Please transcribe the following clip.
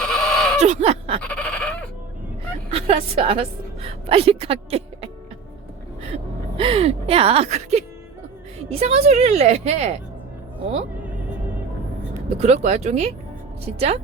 쫑아. 알았어, 알았어. 빨리 갈게. 야, 그렇게 이상한 소리를 내. 어? 너 그럴 거야, 쫑이? 진짜?